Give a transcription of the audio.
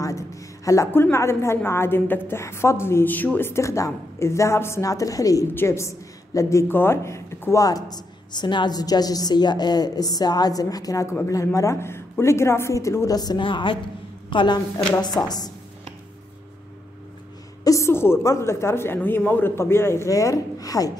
هلا كل معدن من هالمعادن بدك تحفظ لي شو استخدامه. الذهب صناعة الحلي، الجبس للديكور، الكوارتز صناعة زجاج الساعات زي ما حكينا لكم قبل هالمرة، والجرافيت اللي هو لصناعة قلم الرصاص. الصخور برضو بدك تعرف لأنه هي مورد طبيعي غير حي.